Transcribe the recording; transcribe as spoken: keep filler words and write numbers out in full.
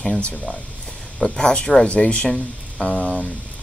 Can survive. But pasteurization, um,